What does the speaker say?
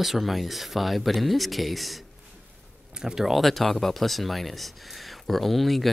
Plus or minus 5, but in this case, after all that talk about plus and minus, we're only going